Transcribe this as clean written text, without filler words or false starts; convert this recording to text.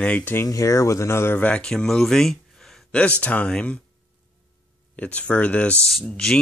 18 here with another vacuum movie. This time, it's for this